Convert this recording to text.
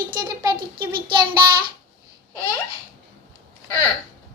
Teacher പഠിപ്പിക്കണ്ടേ? ആ.